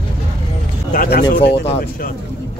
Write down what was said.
ذني مفوطات.